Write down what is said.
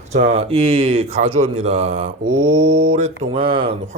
자, 이 가주어입니다. 오랫동안.